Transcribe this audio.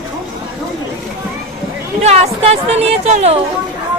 একটু আস্তে আস্তে নিয়ে চলো।